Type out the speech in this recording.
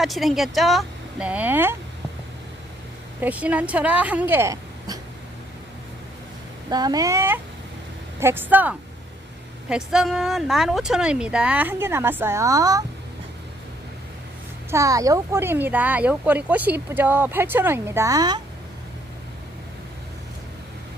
같이 생겼죠? 네. 백신한철화 한 개. 그 다음에 백성. 백성은 15,000원입니다. 한 개 남았어요. 자, 여우꼬리입니다. 여우꼬리 꽃이 이쁘죠? 8,000원입니다.